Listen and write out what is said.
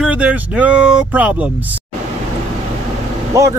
Sure there's no problems. Logger.